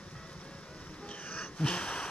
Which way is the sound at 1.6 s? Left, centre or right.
Left.